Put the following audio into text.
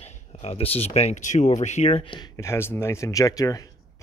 This is bank 2 over here. It has the ninth injector.